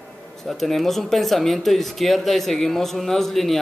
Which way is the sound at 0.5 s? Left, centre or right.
Centre.